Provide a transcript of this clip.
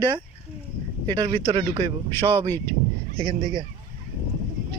এটার ভিতরে ঢুকাইব সব ইট এখান থেকে।